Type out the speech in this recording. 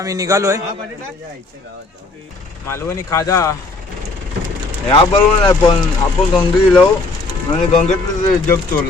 आम्ही निघालोय मालवणी खाजा. ह्या बरोबर नाही, पण आपण गंगे गेलो आणि गंगेतलं जग चोरलं.